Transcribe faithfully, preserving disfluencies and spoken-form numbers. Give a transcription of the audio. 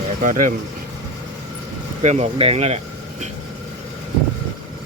แต่ก็เริ่ม เริ่มออกแดงแล้วแหละ